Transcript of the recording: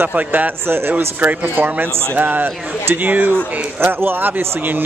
Stuff like that. So it was a great performance. Did you, well, obviously you